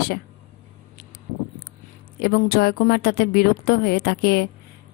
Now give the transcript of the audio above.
এবং জয়কুমার তাতে বিরক্ত হয়ে তাকে।